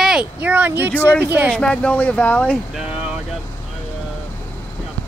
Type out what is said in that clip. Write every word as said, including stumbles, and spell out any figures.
Hey, you're on YouTube Did you already again. Finish Magnolia Valley? No, I got I uh, got